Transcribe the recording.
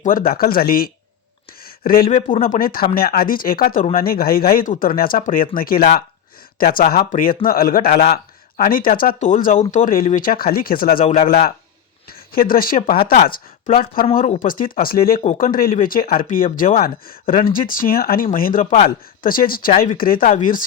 वर दाखल झाली. रेल्वे पूर्णपणे थांबण्याआधीच एका तरुणाने घाईघाईत उतरण्याचा प्रयत्न केला. त्याचा हा प्रयत्न अलगट आला आणि त्याचा तोल जाऊन तो रेल्वेच्या खाली खेचला जाऊ लागला. हे दृश्य पाहताच प्लॅटफॉर्मवर उपस्थित असलेले कोकण रेल्वेचे RPF जवान रणजित सिंह आणि महेंद्र पाल तसेच चाय विक्रेता वीर.